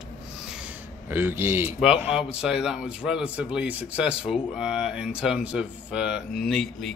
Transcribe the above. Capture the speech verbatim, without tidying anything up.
Okay. Well, I would say that was relatively successful uh, in terms of uh, neatly